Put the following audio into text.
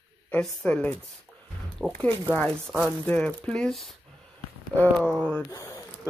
Excellent. Okay guys, and please.